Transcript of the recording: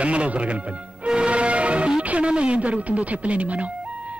జన్మలో జరగని పని. ఈ క్షణంలో ఏం జరుగుతుందో చెప్పలేని మనం.